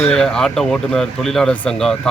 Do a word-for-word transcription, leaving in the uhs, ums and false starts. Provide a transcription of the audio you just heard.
Auto ஓட்டுநர் தொழிலாளர் சங்கம்.